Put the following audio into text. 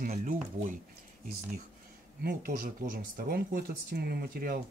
Любой из них. Ну, тоже отложим в сторонку этот стимульный материал.